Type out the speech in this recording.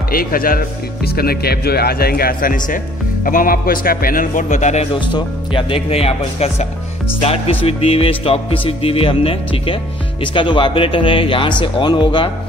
1000 इसके अंदर कैप जो है आ जाएंगे आसानी से। अब हम आपको इसका पैनल बोर्ड बता रहे हैं दोस्तों, ये आप देख रहे हैं यहाँ पर इसका स्टार्ट की स्विच दी हुई है, स्टॉप की स्विच दी हुई है हमने, ठीक है। इसका जो वाइब्रेटर है यहाँ से ऑन होगा।